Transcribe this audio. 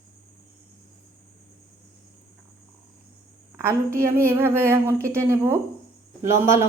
আলুটি আমি এভাবে এখন কেটে নেব লম্বা।